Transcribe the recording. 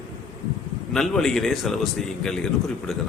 நல்வழியிலே செலவு செய்யுங்கள் என்று குறிப்பிடுகிறார்.